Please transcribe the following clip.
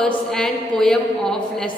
Verse and poem of lesson.